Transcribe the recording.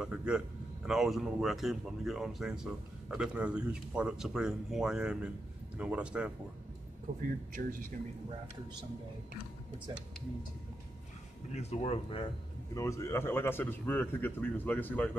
I could get. And I always remember where I came from, you get what I'm saying? So that definitely has a huge part to play in who I am and, you know, what I stand for. Kofi, your jersey's going to be in the rafters someday. What's that mean to you? It means the world, man. You know, like I said, it's rare a kid get to leave his legacy like that.